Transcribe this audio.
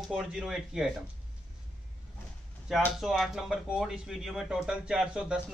408 की item, 408 number code. इस video में टोटल 410।